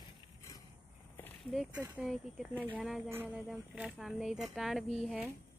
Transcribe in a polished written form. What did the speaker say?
देख सकते हैं कि कितना घना जंगल है एकदम पूरा सामने। इधर टाड़ भी है।